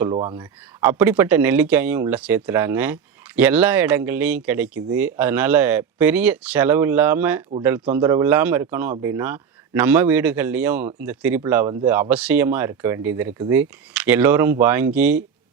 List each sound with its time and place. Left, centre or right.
0.1 s speech: centre
0.8 s speech: centre